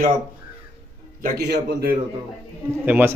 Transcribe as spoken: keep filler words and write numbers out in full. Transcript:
Shroff, Jackie Shroff पण थंय रावतो. ते.